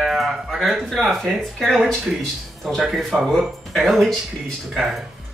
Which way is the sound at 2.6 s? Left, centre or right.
Centre.